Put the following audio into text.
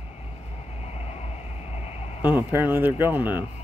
Oh, apparently they're gone now.